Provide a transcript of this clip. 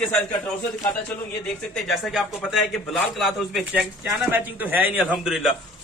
Size का trouser दिखाता चलूं, ये देख सकते हैं। जैसा कि आपको पता है कि बिलाल क्लाथ हाउस में चाइना मैचिंग तो है ही नहीं अल्हम्दुलिल्लाह।